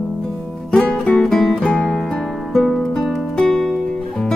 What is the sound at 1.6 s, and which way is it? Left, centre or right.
Music, left.